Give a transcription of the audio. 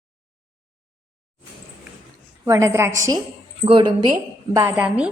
ಒಣದ್ರಾಕ್ಷಿ, ಗೋಡಂಬಿ, ಬಾದಾಮಿ.